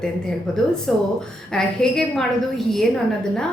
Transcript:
ಅಂತ ಹೇಳ್ಬೋದು. ಸೊ ಹೇಗೆ ಮಾಡೋದು, ಏನು ಅನ್ನೋದನ್ನು.